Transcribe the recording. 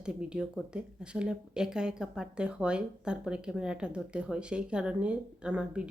Video করতে। আসলে একা একা পারতে হয়, তারপরে ক্যামেরাটা ধরতে হয়, সেই কারণে আমার ভিডিও।